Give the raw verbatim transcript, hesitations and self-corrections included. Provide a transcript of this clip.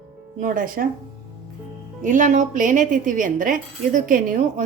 ನೋಡಶ. ಇಲ್ಲ ನಾವು ಪ್ಲೇನೇ ತಿಂತೀವಿ ಅಂದರೆ ಇದಕ್ಕೆ ನೀವು.